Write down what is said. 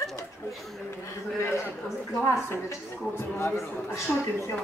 Dobro večer. Glas sam već izgubila, nisam, a šutim cijelo.